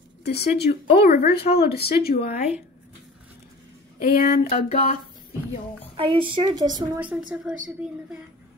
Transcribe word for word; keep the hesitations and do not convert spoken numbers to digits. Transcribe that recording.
Decidueye. Oh, Reverse Holo Decidueye. And a Gothitelle. Are you sure this one wasn't supposed to be in the back?